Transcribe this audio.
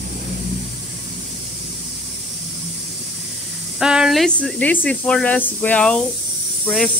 This is for the square brief.